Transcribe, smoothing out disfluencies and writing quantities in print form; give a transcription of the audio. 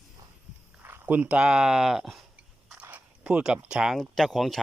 คุณตาพูดกับช้างเจ้าของช้าง